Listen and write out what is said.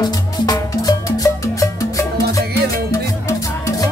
Va a seguir.